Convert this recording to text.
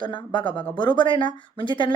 ना? बघा बघा, बरोबर आहे ना? म्हणजे त्यांना.